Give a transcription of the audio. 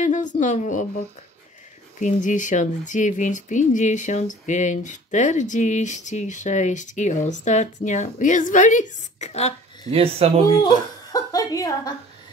No znowu obok. 59, 55, 46 i ostatnia jest walizka. Niesamowite. Ja.